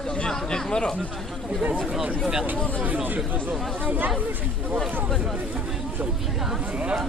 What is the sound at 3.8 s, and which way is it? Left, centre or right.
Speech, right.